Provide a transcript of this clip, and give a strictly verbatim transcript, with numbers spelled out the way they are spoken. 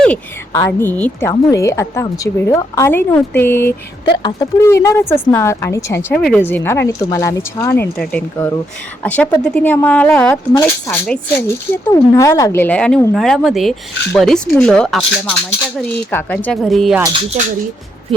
आणि त्यामुळे आता आमचे व्हिडिओ आले नव्हते. तर आता पुढे येणारच असणार आणि छान छान व्हिडिओज येणार आणि तुम्हाला आम्ही छान एंटरटेन करू. अशा पद्धतीने आम्हाला तुम्हाला एक सांगायचं आहे की आता उन्हाळा लागलेला आहे आणि उन्हाळ्यामध्ये बरीच मुलं आपल्या मामांच्या घरी, काकांच्या घरी, आजीच्या घरी.